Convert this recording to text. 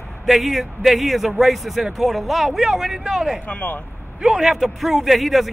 that he is a racist in a court of law. We already know that. Come on. You don't have to prove that he doesn't.